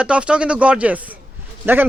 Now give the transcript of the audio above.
টপসটাও কিন্তু গর্জিয়াস। দেখেন।